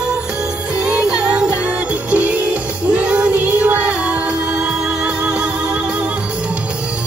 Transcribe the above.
세상 가득히 눈이 와.